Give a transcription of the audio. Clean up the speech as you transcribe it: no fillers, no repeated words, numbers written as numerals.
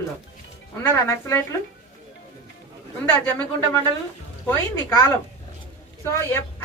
ఉన్నారా నక్సలైట్లు? ఉందా జమ్మికుంట మండలం? పోయింది కాలం. సో.